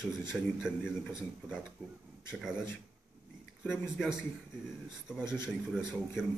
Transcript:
Rozliczeniu ten 1% podatku przekazać któremuś z bialskich stowarzyszeń, które są kierunkowe.